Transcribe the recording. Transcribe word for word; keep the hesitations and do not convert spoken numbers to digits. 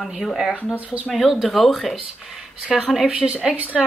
Heel erg, omdat het volgens mij heel droog is. Dus ik ga gewoon eventjes extra.